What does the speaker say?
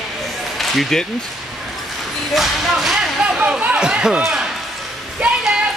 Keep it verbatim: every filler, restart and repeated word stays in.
You didn't?